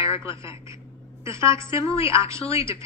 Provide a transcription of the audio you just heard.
Hieroglyphic. The facsimile actually depicts.